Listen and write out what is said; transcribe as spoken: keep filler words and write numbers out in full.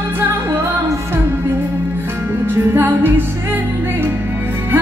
在我身边，不知道你心里。